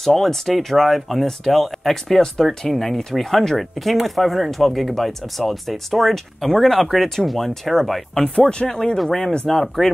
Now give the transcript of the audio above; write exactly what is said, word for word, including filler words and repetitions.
Solid state drive on this Dell X P S thirteen ninety-three hundred. It came with five hundred twelve gigabytes of solid state storage, and we're gonna upgrade it to one terabyte. Unfortunately, the RAM is not upgradable.